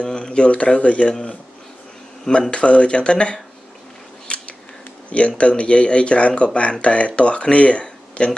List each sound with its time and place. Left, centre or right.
0.0 s speech: left
2.5 s speech: left
4.3 s scissors: left
5.4 s speech: left